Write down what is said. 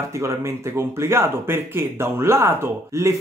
Particolarmente complicato perché da un lato le